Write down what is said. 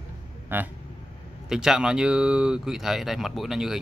Này. Tình trạng nó như quý vị thấy đây, mặt mũi nó như hình.